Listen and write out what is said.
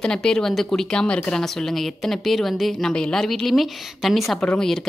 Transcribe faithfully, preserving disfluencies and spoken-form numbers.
எத்தனை பேர் வந்து குடிக்காமல் இருக்கிறாங்க சொல்லுங்கள்? எத்தனை பேர் வந்து நம்ம எல்லார் வீட்லேயுமே தண்ணி சாப்பிட்றவங்க இருக்க.